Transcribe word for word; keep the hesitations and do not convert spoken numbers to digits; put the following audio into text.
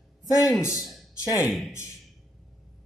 Things change.